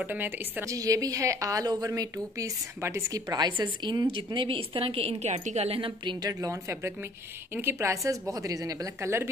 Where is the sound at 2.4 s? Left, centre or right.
Right.